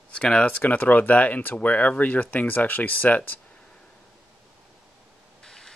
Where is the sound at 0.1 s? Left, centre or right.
Left.